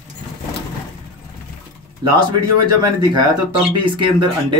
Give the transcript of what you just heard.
last video में जब मैंने दिखाया तो तब भी इसके अंदर अंडे